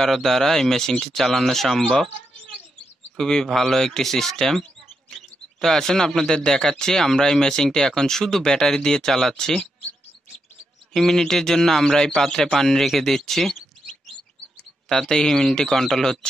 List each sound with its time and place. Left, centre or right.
0.0 s speech: centre
3.2 s speech: centre
10.9 s speech: centre
14.9 s speech: centre